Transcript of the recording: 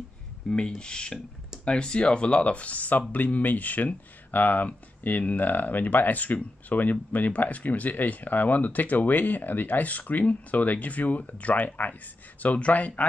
Now you see of a lot of sublimation in when you buy ice cream. So when you buy ice cream, you say, hey, I want to take away the ice cream, so they give you dry ice. So dry ice.